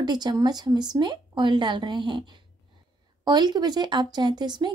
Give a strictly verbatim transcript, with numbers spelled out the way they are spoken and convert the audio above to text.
छोटी चम्मच हम इसमें ऑयल डाल रहे हैं। ऑयल के बजाय आप चाहें तो इसमें।